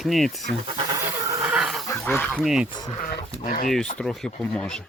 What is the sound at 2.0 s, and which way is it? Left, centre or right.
Speech, left.